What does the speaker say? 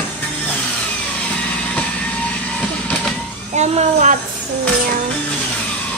Elmo wants meal.